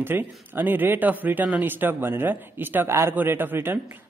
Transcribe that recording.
3। अनि rate of return on stock भनेर stock आरको rate of return.